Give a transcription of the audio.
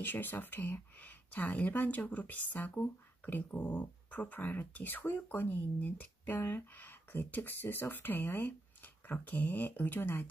Software. 자, 일반적으로 비싸고 그리고 proprietary 소유권이 있는 특별 그 특수 소프트웨어에 그렇게 의존하지.